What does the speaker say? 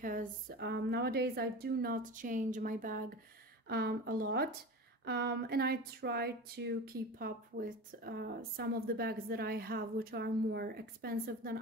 Because nowadays I do not change my bag a lot. And I try to keep up with some of the bags that I have, which are more expensive than